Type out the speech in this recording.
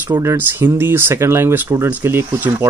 Students, Hindi second language students के लिए कुछ।